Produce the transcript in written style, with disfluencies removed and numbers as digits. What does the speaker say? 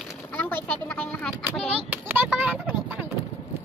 Alam ko excited na kayong lahat. Ako din. Kita yung pangalan to, kita.